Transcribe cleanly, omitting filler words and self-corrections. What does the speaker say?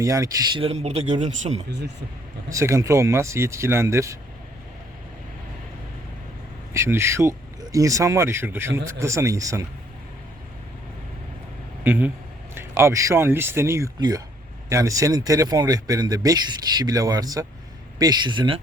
Yani kişilerin burada görünsün mü? Gözüksün. Aha. Sıkıntı olmaz. Yetkilendir. Şimdi şu insan var ya şurada. Şunu tıklasana insanı. Hı. Abi şu an listeni yüklüyor. Yani senin telefon rehberinde 500 kişi bile varsa 500'ünü.